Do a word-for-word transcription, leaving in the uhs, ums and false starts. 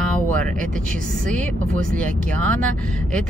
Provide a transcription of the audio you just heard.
Tower. Это часы возле океана. Это